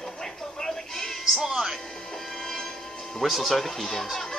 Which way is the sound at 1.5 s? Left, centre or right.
Centre.